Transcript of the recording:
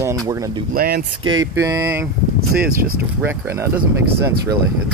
Then we're gonna do landscaping. See, it's just a wreck right now. It doesn't make sense really.